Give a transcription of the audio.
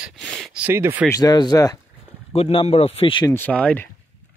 See the fish, there's a good number of fish inside.